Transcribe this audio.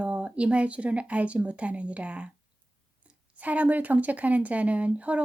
임할 줄은 알지 못하느니라. 사람을 경책하는 자는 혀로.